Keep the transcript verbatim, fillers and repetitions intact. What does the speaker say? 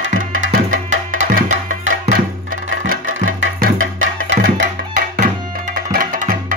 (no speech)